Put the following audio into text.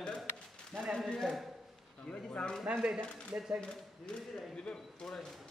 Ma'am left side. Ma'am wait, left side में। थोड़ा।